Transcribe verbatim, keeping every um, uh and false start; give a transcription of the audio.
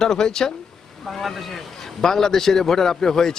হয়েছেন? বাংলাদেশের। বাংলাদেশের ভোটার আপনি হয়েছেন।